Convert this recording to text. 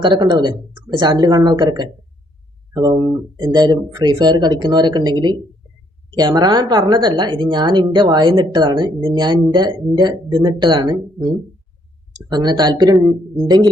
ആൾക്കാരൊക്കെ ഉണ്ടാവില്ലേ, നമ്മുടെ ചാനൽ കാണുന്ന ആൾക്കാരൊക്കെ. അപ്പം എന്തായാലും ഫ്രീ ഫയർ കളിക്കുന്നവരൊക്കെ ഉണ്ടെങ്കിൽ, ക്യാമറാമാൻ പറഞ്ഞതല്ല ഇത്, ഞാൻ എന്റെ വായിന്നിട്ടതാണ്, ഇത് ഞാൻ എന്റെ ഇതിന്നിട്ടതാണ്. അപ്പം അങ്ങനെ താല്പര്യം ഉണ്ടെങ്കിൽ.